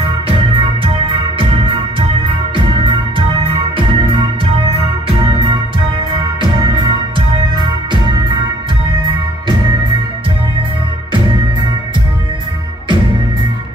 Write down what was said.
(no speech)